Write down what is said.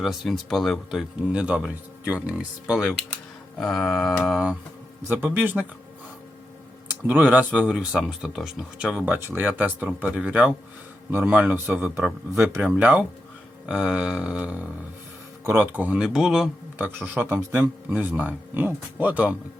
Раз він спалив, той недобрий діодний міст спалив запобіжник. Другий раз вигорів сам остаточно. Хоча ви бачили, я тестером перевіряв, нормально все випрямляв. Короткого не було, так що що там з ним, не знаю. Ну, от вам.